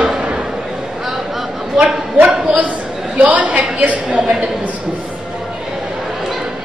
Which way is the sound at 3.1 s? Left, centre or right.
Right.